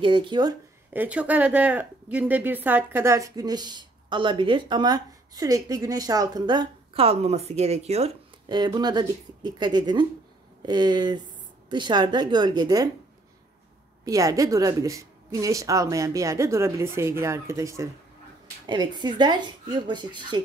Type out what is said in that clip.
Gerekiyor. Çok arada günde bir saat kadar güneş alabilir ama sürekli güneş altında kalmaması gerekiyor. Buna da dikkat edin. Dışarıda gölgede bir yerde durabilir. Güneş almayan bir yerde durabilir sevgili arkadaşlarım. Evet, sizler yılbaşı çiçek